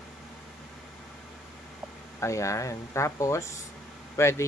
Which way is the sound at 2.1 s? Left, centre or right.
Left.